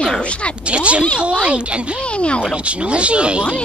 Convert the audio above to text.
It's impolite and it's nauseating.